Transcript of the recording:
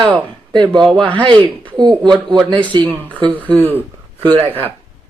ได้บอกว่าให้ผู้อวดอวดในสิ่งคืออะไรครับ?